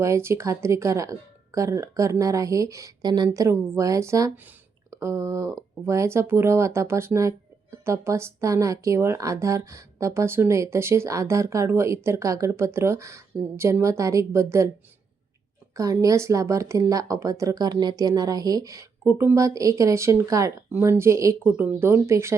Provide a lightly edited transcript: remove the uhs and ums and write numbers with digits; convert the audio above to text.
वयाची खात्री करणार आहे. त्यानंतर वयाचा पुरावा तपासताना केवळ आधार तपासू नये, तसेच आधार कार्ड व इतर कागदपत्र जन्मतारीख बदल काढण्यास लाभार्थींना अपात्र करण्यात येणार आहे. कुटुंबात एक रेशन कार्ड म्हणजे एक कुटुंब. दोनपेक्षा.